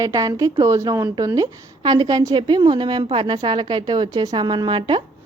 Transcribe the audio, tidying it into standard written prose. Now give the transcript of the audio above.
టైంకి క్లోజ్లో ఉంటుంది. అందుకని చెప్పి ముందు మేము పర్ణశాలకైతే వచ్చేసామన్నమాట.